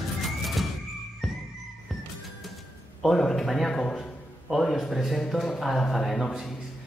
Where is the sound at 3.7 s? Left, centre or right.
Centre.